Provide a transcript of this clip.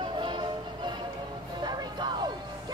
There he goes!